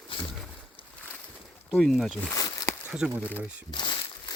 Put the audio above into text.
또 있나 좀 찾아보도록 하겠습니다.